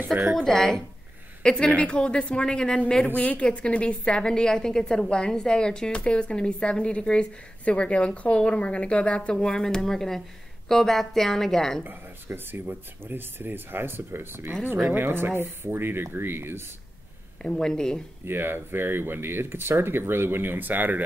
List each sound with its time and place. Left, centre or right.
0.4 s a woman's voice: centre
1.4 s a woman's voice: centre
12.4 s speech: right
17.4 s a woman's voice: centre
18.2 s speech: right